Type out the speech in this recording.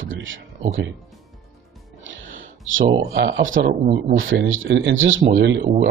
Configuration. Okay. So after we finished in this model, we